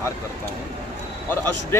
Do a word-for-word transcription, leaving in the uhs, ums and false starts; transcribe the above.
करता हूं और असडे।